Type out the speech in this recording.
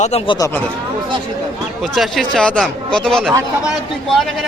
দাম কত আপনাদের? 85 চা দাম। কত বলে?